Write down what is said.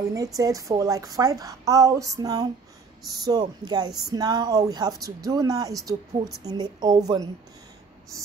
Marinated for like 5 hours now. So guys, now all we have to do now is to put in the oven.